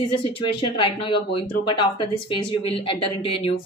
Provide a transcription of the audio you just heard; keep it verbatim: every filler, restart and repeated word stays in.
This is a situation right now you are going through, but after this phase you will enter into a new